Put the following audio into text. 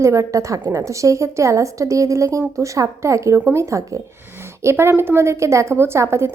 ফ্লেভারটা থাকে না। তো সেই ক্ষেত্রে এলাচটা দিয়ে দিলে কিন্তু স্বাদটা একই রকমই থাকে। এবার আমি তোমাদেরকে দেখাবো চাপাতি।